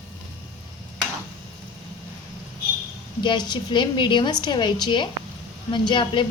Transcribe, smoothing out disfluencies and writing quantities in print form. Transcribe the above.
गॅसची फ्लेम मीडियमच ठेवायची आहे, म्हणजे आपले.